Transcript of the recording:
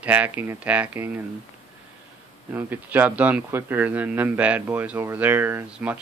Attacking, and, you know, get the job done quicker than them bad boys over there. As much